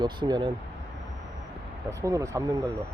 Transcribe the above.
없으면은 손으로 잡는 걸로.